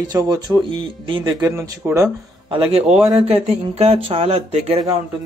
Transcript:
Reach అవ్వచ్చు ఈ దీని దగ్గర నుంచి కూడా. అలాగే ఓఆర్ఆర్కి అయితే ఇంకా చాలా దగ్గరగా ఉంటుంది.